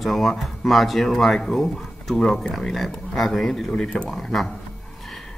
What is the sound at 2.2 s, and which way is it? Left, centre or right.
Speech, centre.